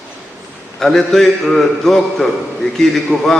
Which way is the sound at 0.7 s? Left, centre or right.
Centre.